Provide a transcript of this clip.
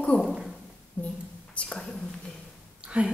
音に近い音程。はい。